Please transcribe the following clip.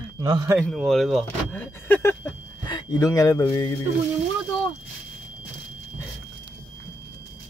Ngapain boleh tuh? Hidungnya lihat tuh kayak gitu. Itu bunyi mulu tuh.